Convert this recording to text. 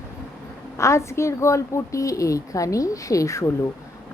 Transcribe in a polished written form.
আজকের গল্পটি এইখানেই শেষ হলো।